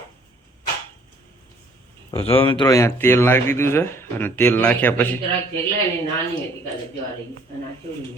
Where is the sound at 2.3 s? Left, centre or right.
Left; by 5.1 s centre.